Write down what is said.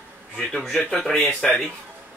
J'ai été obligé de tout réinstaller.